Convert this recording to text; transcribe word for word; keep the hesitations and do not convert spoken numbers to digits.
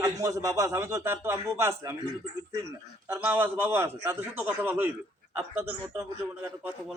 আম্মু আছে, বাবা আছে, আমি তো তার তো আম্মু বাবা আছে, আমি তো ফিরতেই না, তার মা আছে, বাবা আছে, তাদের সাথে কথা বলা হইবে। আপনাদের মোটামুটি মনে একটা কথা বলা।